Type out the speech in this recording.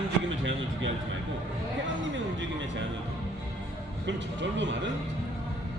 움직임을 제한을 두게 하지 말고 회원님의 움직임에 제한을 두고. 그럼 저절로 말은.